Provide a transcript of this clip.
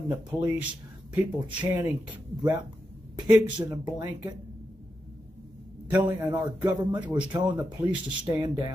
The police, people chanting, wrap pigs in a blanket, and our government was telling the police to stand down.